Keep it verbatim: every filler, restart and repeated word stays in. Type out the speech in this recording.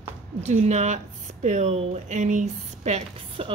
Do not spill any specks.